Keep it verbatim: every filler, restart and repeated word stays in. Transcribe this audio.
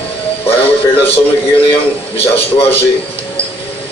Payam Tailor Swami Union, Bisashtwasi.